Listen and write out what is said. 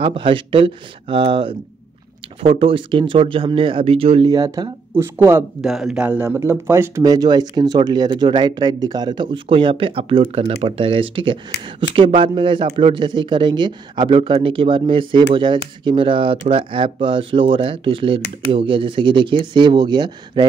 आप hostel photo screenshot जो हमने अभी जो लिया था उसको आप डालना, मतलब फर्स्ट में जो स्क्रीनशॉट लिया था जो राइट राइट दिखा रहा था उसको यहाँ पे अपलोड करना पड़ता है गाइस, ठीक है। उसके बाद में गाइस अपलोड जैसे ही करेंगे, अपलोड करने के बाद में सेव हो जाएगा। जैसे कि मेरा थोड़ा ऐप स्लो हो रहा है तो इसलिए ये हो गया, जैसे कि देखिए सेव हो गया। राइट।